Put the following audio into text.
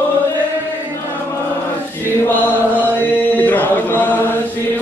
शिवाय।